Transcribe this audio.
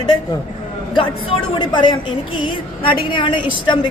ഗട്ട്സോട് കൂടി പറയാം, എനിക്ക് ഈ നടിനെയാണ് ഇഷ്ടം.